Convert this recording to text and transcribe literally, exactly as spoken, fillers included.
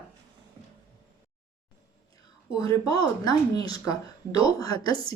У гриба одна ніжка, довга та